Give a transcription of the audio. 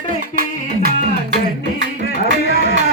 நான் கண்ணி.